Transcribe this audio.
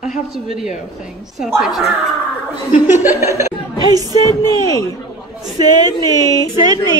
I have to video things. It's not a picture. Hey, Sydney! Sydney! Sydney!